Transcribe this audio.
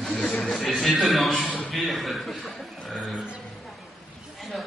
C'est étonnant, je suis surpris en fait.